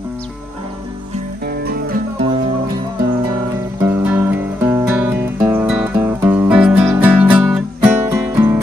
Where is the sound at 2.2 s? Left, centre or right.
Centre.